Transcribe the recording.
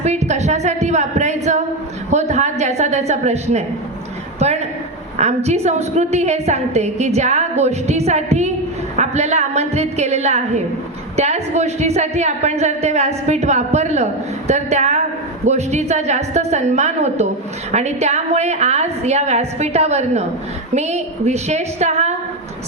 व्यासपीठ कशासाठी वापरायचं हो, हा ज्याचा त्याचा प्रश्न आहे. पण आमची संस्कृती हे सांगते की ज्या गोष्टीसाठी आपल्याला आमंत्रित केलेलं आहे त्याच गोष्टीसाठी आपण जर ते व्यासपीठ वापरलं तर त्या गोष्टीचा जास्त सन्मान होतो. आणि त्यामुळे आज या व्यासपीठावरनं मी विशेषतः